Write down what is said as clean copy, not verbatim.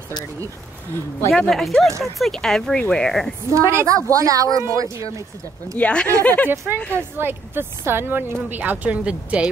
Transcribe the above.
30. Like, yeah, but I feel like that's like everywhere. No, but it's that 1 hour more here makes a difference. Yeah. It's different because like the sun wouldn't even be out during the day.